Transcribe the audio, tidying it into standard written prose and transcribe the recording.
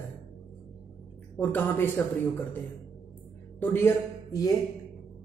है और कहाँ पे इसका प्रयोग करते हैं। तो डियर ये